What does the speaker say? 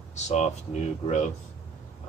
Soft new growth.